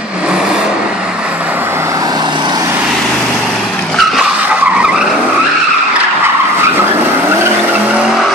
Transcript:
(no speech)